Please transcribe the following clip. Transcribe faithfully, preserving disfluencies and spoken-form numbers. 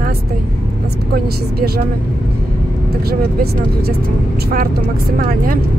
Na spokojnie się zbierzemy, tak żeby być na dwudziestą czwartą maksymalnie.